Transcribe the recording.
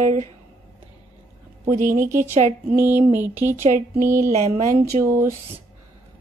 पुदीने की चटनी, मीठी चटनी, लेमन जूस।